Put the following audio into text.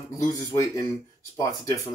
Loses weight in spots differently.